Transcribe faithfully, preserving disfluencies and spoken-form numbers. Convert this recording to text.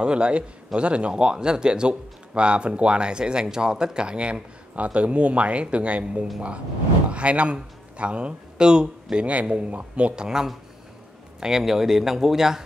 Vừa nãy, nó rất là nhỏ gọn, rất là tiện dụng. Và phần quà này sẽ dành cho tất cả anh em tới mua máy từ ngày mùng hai mươi lăm tháng tư đến ngày mùng một tháng năm. Anh em nhớ đến Đăng Vũ nhá.